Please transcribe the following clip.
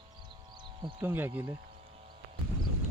उपटून घ्या गेले.